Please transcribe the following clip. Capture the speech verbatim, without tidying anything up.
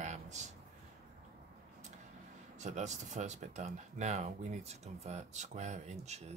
Grams. So that's the first bit done. Now we need to convert square inches.